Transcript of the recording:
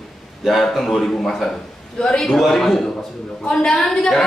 Datang 2000 masa tuh. 2000. 2000. Kondangan juga. Ya.